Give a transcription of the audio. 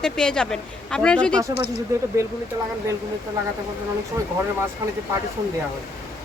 পেয়ে যাবেন। আপনারা যদি পাশাপাশি যদি এটা বেলকুনিতে লাগান, বেলকুনিতে লাগাতে পারবেন। অনেক সময় ঘরের মাঝখানে যে পার্টিশন দেওয়া হয়,